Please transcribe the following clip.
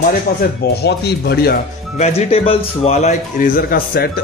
हमारे पास है बहुत ही बढ़िया वेजिटेबल्स वाला एक इरेजर का सेट।